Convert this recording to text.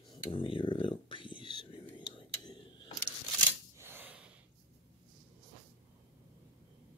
Let me give her a little piece, maybe like this.